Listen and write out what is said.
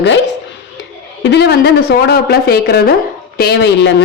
Guys. இதில் வந்து அந்த சோடா உப்புலாம் சேர்க்கறது தேவையில்லைங்க.